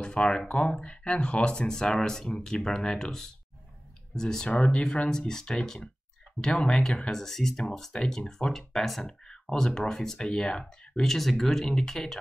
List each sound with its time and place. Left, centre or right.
0.0 s speech: centre
4.6 s speech: left; by 7.6 s centre
7.9 s speech: centre
8.3 s speech: centre